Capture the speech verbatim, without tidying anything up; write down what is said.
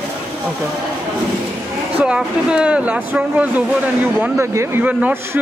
Okay. So after the last round was over and you won the game, you were not sure.